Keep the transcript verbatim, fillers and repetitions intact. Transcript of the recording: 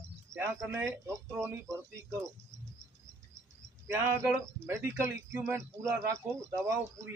ત્યાં કને ડૉક્ટરોની ભરતી કરો, ત્યાં આગળ મેડિકલ ઇક્વિપમેન્ટ પૂરા રાખો, દવાઓ પૂરી.